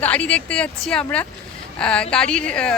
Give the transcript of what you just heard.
গাড়ি দেখতে যাচ্ছি আমরা। গাড়ির।